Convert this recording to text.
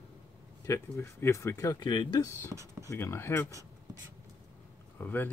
Okay, if we calculate this, we're gonna have a value.